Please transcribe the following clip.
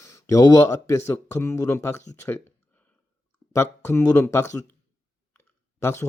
여호와 앞에서 큰 물은 박수하였고.